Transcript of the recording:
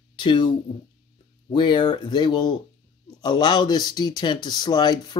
to where they will allow this detent to slide